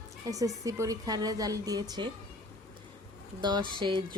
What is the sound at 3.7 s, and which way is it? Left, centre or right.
Music, centre.